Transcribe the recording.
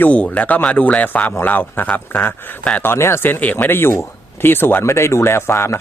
อยู่แล้วก็มาดูแลฟาร์มของเรานะครับนะแต่ตอนนี้เซียนเอกไม่ได้อยู่ที่สวนไม่ได้ดูแลฟาร์มนะ